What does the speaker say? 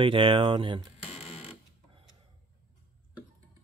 Down and.